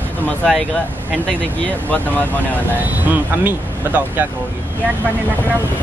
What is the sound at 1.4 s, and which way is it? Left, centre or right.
Speech, centre.